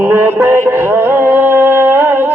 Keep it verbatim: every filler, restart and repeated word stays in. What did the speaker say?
দেখা।